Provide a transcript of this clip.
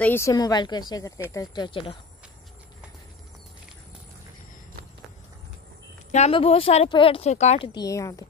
तो इसे मोबाइल को ऐसे करते तो चलो। यहाँ पे बहुत सारे पेड़ थे, काट दिए यहाँ पे।